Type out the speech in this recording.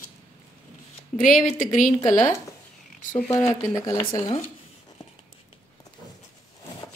Grey with green colour சூப்பராக இருக்குது இந்த கலர்ஸ் எல்லாம்.